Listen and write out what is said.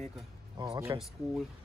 Oh, okay. Going to school.